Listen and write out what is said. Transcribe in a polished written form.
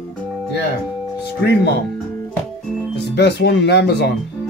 Yeah, Screenmon. It's the best one on Amazon.